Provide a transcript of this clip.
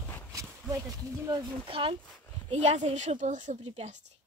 В этот ледяной вулкан, и я завершу полосу препятствий.